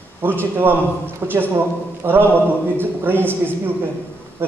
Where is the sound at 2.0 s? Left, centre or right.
Right.